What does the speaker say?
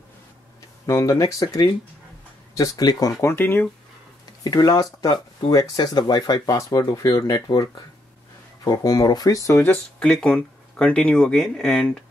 Now on the next screen, just click on continue. It will ask to access the Wi-Fi password of your network for home or office. So just click on continue again and